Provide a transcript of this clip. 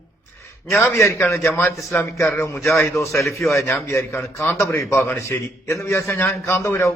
ഞാൻ വിചാരിക്കാണ് ജമാഅത്ത് ഇസ്ലാമിക്കാരനോ മുജാഹിദോ സലഫിയോ ആയ ഞാൻ വിചാരിക്കാണ് കാന്തപുര വിഭാഗമാണ് ശരി എന്ന് വിചാരിച്ചാൽ ഞാൻ കാന്തപുരാവും.